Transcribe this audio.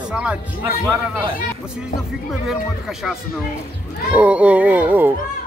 Saladinha, guaranazinho. Vocês não ficam bebendo muita cachaça, não. Ô.